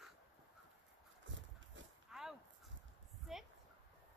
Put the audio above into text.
Out. Sit.